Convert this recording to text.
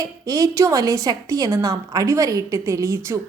ഏറ്റവും വലിയ ശക്തിയെന്ന് നാം അടിവരയിട്ട് തെളിയിച്ചു.